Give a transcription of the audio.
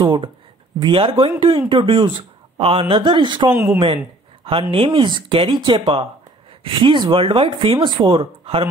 We are going to introduce another strong woman. Her name is Kari Chepa. She is worldwide famous for her